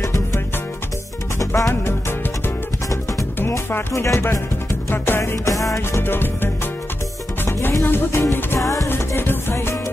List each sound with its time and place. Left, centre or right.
0.0 s music: left
1.4 s music: left
1.7 s music: left
2.9 s music: left
3.3 s speech: left
4.8 s music: left
5.8 s music: left
7.8 s music: left
8.5 s music: left
8.8 s music: left